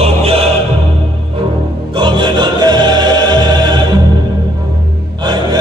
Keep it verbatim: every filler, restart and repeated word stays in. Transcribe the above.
Công nhân, công nhân đoàn kết. Anh.